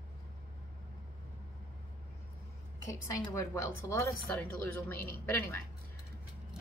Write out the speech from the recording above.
I keep saying the word welt a lot, it's starting to lose all meaning. But anyway.